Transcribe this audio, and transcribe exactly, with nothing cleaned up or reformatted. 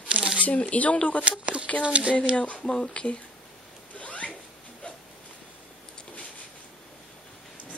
지금 이 정도가 딱 좋긴 한데 그냥 뭐 이렇게.